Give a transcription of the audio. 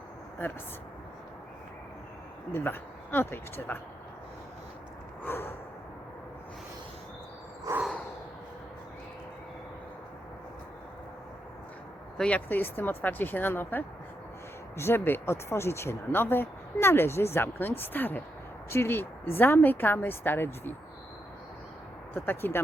Raz. Dwa. O, to jeszcze dwa. To jak to jest z tym otwarcie się na nowe? Żeby otworzyć się na nowe, należy zamknąć stare. Czyli zamykamy stare drzwi. To taki dam.